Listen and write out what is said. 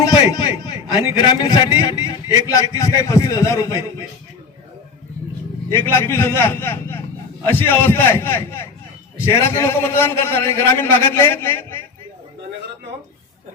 रुपये आणि ग्रामीणसाठी 1,30,000 काही 35,000 रुपये, 1,20,000 अशी अवस्था आहे. शहरातले लोक मतदान करतात आणि ग्रामीण भागातले.